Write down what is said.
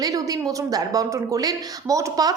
উদ্দিন মজুমদার বন্টন করলেন মোট 5।